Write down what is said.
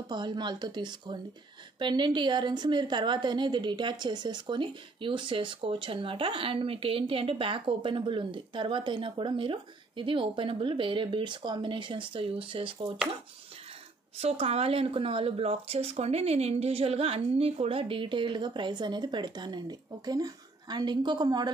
Pearl మాల్తో తీసుకోండి. Pendant ear rings మీరు తర్వాత అయినా ఇది డిటాచ్ చేసేసుకొని యూస్ చేసుకోవచ్చు అనమాట. అండ్ మీకు ఏంటి అంటే బ్యాక్ ఓపెనబుల్ ఉంది, తర్వాత అయినా కూడా మీరు ఇది ఓపెనబుల్ వేరే బీడ్స్ కాంబినేషన్స్తో యూస్ చేసుకోవచ్చు. సో కావాలి అనుకున్న వాళ్ళు బ్లాక్ చేసుకోండి. నేను ఇండివిజువల్గా అన్నీ కూడా డీటెయిల్డ్గా ప్రైస్ అనేది పెడతానండి, ఓకేనా. అండ్ ఇంకొక మోడల్.